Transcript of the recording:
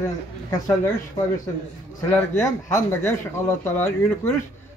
Kasallarga shifo bersin. Sizlarga ham, hammaga ham shu Alloh taolo uyini ko'rish.